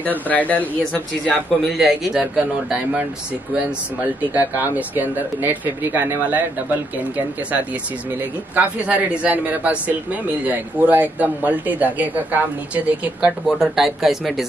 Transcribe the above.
Bridal ये सब चीजें आपको मिल जाएगी। जरकन और diamond sequence multi का काम इसके अंदर, नेट फैब्रिक आने वाला है, double can can के साथ ये चीज मिलेगी। काफी सारे डिजाइन मेरे पास सिल्क में मिल जाएगी। पूरा एकदम मल्टी धागे का काम, नीचे देखिए cut border type का इसमें।